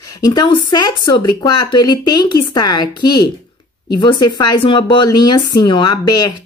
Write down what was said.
Então, o 7 sobre 4, ele tem que estar aqui e você faz uma bolinha assim, ó, aberta.